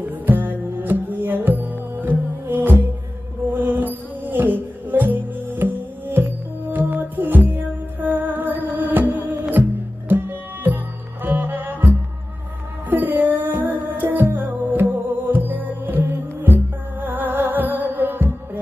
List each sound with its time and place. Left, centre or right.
0.0 s music: right
12.9 s music: right